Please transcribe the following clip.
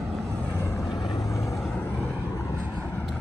(no speech)